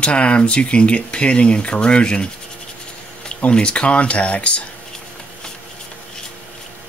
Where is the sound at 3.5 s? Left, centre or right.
Centre.